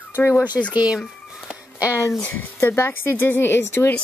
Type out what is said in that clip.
Three Wishes game. And the Backstage Disney is Do It.